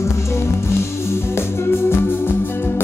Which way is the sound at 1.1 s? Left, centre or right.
Left.